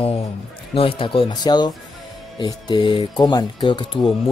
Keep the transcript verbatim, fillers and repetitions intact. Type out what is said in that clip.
No destacó demasiado. Este, Coman creo que estuvo muy